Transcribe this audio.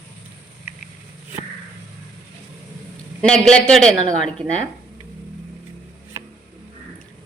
Neglected എന്നാണ് കാണിക്കുന്നത്.